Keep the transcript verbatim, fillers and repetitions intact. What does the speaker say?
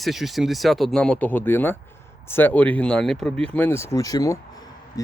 тисячу сімдесят одна мотогодина. Це оригінальний пробіг, ми не скручуємо.